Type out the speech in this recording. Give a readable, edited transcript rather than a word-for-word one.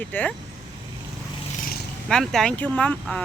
Ma'am, thank you ma'am.